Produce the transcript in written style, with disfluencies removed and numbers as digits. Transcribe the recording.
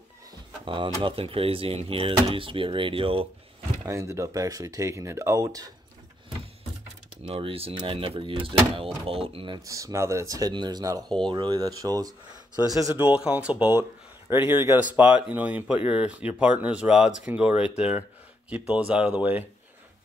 Nothing crazy in here. There used to be a radio. I ended up actually taking it out. No reason, I never used it in my old boat, and it's now that it's hidden, there's not a hole really that shows. So this is a dual console boat. Right here you got a spot, you know, you can put your partner's rods can go right there. Keep those out of the way.